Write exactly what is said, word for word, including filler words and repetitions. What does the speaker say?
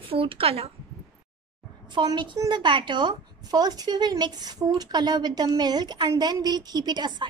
Food color. For making the batter, first we will mix food color with the milk and then we'll keep it aside.